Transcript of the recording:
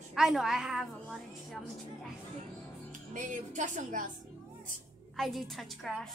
I know I have a lot of Geometry Dash. Maybe touch some grass. I do touch grass.